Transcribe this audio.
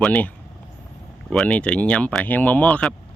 วันนี้จะยำป๋าแห้งหม้อๆ ครับ